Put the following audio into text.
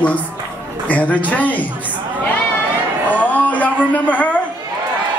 Was Etta James. Oh, y'all remember her?